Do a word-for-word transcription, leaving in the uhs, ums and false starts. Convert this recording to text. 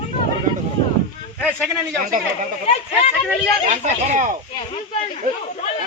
এই সেখানে নিয়ে যাও, সেখানে। সেখানে নিয়ে যাও।